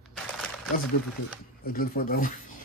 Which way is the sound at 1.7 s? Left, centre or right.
Left.